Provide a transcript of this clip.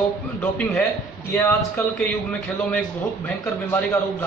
Doping है, ये आजकल के युग में खेलों में एक बहुत भयंकर बीमारी का रूप।